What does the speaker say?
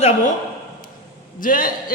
যাব যে।